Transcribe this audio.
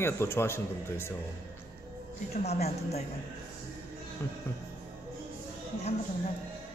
또 좋아하시는 분도 있어요. 좀 마음에 안 든다 이건. 근데 한 번 정도.